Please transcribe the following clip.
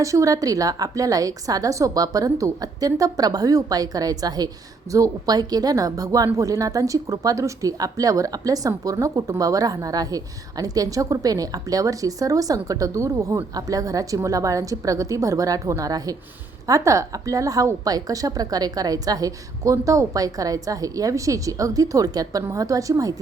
शिवरात्रीला आपल्याला एक साधा सोपा परंतु अत्यंत प्रभावी उपाय करायचा आहे, जो उपाय केल्यानं भगवान भोलेनाथांची कृपादृष्टी आपल्यावर, आपल्या संपूर्ण कुटुंबावर राहणार आहे आणि त्यांच्या कृपेने आपल्यावरची सर्व संकटं दूर होऊन आपल्या घराची, मुलाबाळांची प्रगती भरभराट होणार आहे. आता आपल्याला हा उपाय कशा प्रकारे करायचा आहे, कोणता उपाय करायचा आहे याविषयीची अगदी थोडक्यात पण महत्त्वाची माहिती.